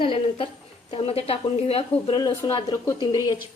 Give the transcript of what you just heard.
झाल्यानंतर त्यामध्ये टाकून घेऊया खोबरं, लसूण, अद्रक, कोथिंबीर याची.